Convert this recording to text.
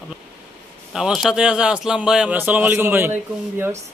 আমার সাথে আছে আসলাম ভাই। আসসালামু আলাইকুম ভাই। আসসালামু আলাইকুম ভিউয়ার্স।